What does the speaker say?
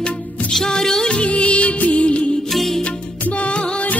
স্বরলিপি লিখে বলো।